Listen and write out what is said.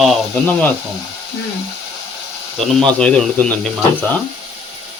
దున్న మాంసం. దున్న మాంసం అయితే వండుతుందండి మాంస.